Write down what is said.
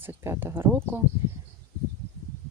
25 року.